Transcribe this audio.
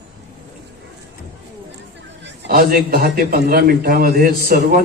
आज एक 10 ते 15 मिनिटांमध्ये सर्व.